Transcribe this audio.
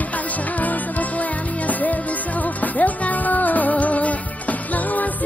Paixão, seu corpo é a minha sedução, meu calor. Não.